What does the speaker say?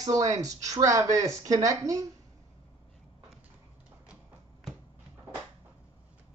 Excellence, Travis Konecny.